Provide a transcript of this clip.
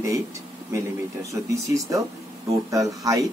8 millimeter. So this is the total height.